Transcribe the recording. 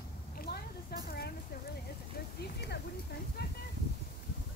A lot of the stuff around us there really isn't. Do you see that wooden fence back there?